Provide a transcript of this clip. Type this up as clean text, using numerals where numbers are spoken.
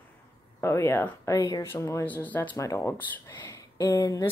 Oh yeah, I hear some noises. That's my dogs. And this